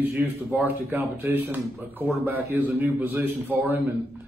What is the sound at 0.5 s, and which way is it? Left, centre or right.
A man's voice, right.